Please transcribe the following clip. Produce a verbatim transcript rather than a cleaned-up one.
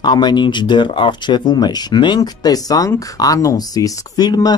Ամեն ինչ դեռ առջևում էր։ Մենք տեսանք անոնս, իսկ ֆիլմը։